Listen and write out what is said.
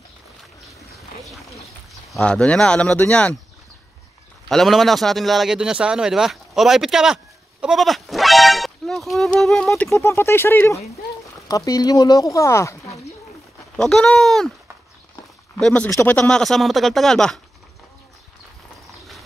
Ah, doon yan na. Alam na doon yan. Alam mo naman na kung saan natin ilalagay doon yan sa ano eh, di ba? O, ba, ipit ka ba? O, ba, ba, ba? Loko, ba, ba, muntik mo pang patay sarili mo. Kapilyo mo, loko ka. Huwag ganon. Ba, mas gusto ko itang makasama matagal-tagal ba?